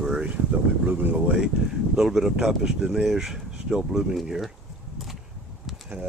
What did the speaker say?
They'll be blooming away. A little bit of Tapis de Neige still blooming here.